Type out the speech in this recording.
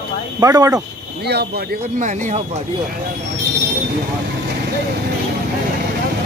बांटो बांटो। नहीं आप बांटिएगा, मैं नहीं आप बांटिएगा।